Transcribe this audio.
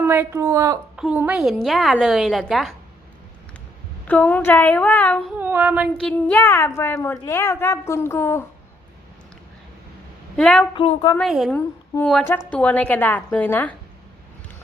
ำไมครูไม่เห็นหญ้าเลยล่ะจ๊ะ สงสัยว่าวัวมันกินหญ้าไปหมดแล้วครับคุณครู แล้วครูก็ไม่เห็นวัวสักตัวในกระดาษเลยนะ